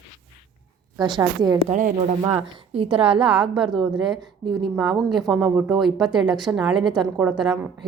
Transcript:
ಆಗ ಶಾಂತಿ ಹೇಳ್ತಾಳೆ, ನೋಡಮ್ಮ, ಈ ಥರ ಎಲ್ಲ ಆಗಬಾರ್ದು ಅಂದರೆ ನೀವು ನಿಮ್ಮ ಮಾವಂಗೆ ಫೋನ್ ಮಾಡಿಬಿಟ್ಟು 22 ಲಕ್ಷ ನಾಳೆನೇ ತಂದ್ಕೊಡೋ ಥರ.